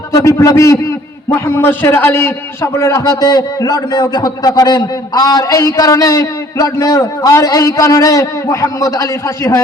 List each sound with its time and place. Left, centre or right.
0.1 s a man's voice: left
2.7 s a man's voice: left